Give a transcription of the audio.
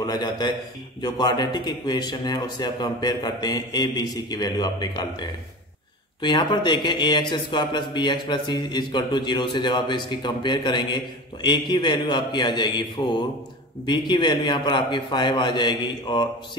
बोला जाता है। जो क्वाड्रेटिक इक्वेशन है उससे आप कंपेयर करते हैं, a b c की वैल्यू आप निकालते हैं। तो यहाँ पर देखें ax square plus bx plus c equal to 0 से जब आप इसकी कंपेयर करेंगे तो a की वैल्यू आपकी आ जाएगी 4, b की वैल्यू यहाँ पर आपकी 5 आ जाएगी और c।